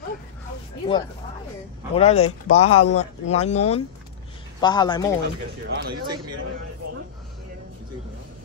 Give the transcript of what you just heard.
What? What are they? Baja Limon? Baja Limon. I don't know, you taking me home? You taking me home?